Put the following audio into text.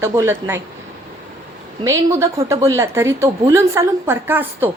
बोलत नाही. मेन मुद्दा खोटं बोलला तरी तो बोलून चालून परका असतो.